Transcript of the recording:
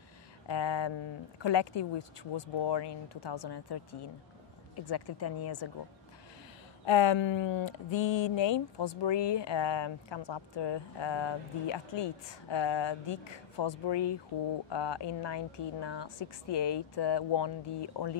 Collective which was born in 2013, exactly 10 years ago. The name Fosbury comes after the athlete Dick Fosbury, who in 1968 won the